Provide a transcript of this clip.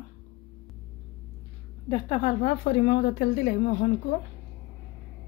দেখতা পারবা পরিমাণ মতো তেল দিলাইমু অখনকু।